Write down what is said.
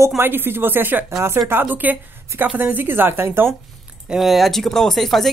Pouco mais difícil de você acertar do que ficar fazendo zigue-zague, tá? Então, a dica pra vocês, fazer.